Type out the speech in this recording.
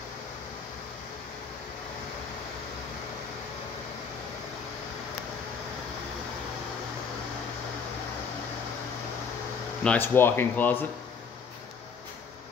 Nice walk-in closet.